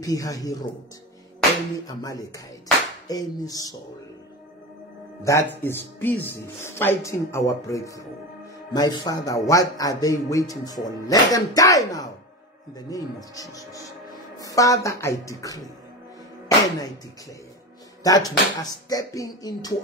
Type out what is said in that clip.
Pi-hahiroth, any Amalekite, any soul that is busy fighting our breakthrough, my Father, what are they waiting for? Let them die now in the name of Jesus. Father, I decree and I declare that we are stepping into